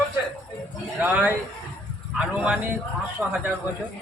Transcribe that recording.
প্রায় আনুমানিক 500-1000 বছর।